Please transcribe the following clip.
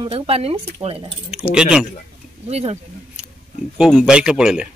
ମୁଁ ତାକୁ ପାନିନି, ସେ ପଳେଇଲା। କେତେ ଜଣ? ଦୁଇ ଜଣ। କୋଉ ବାଇକ୍ରେ ପଳେଇଲେ?